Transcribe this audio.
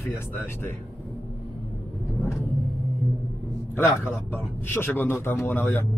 Fiesta ST. Le a kalappal. Sose gondoltam volna, hogy a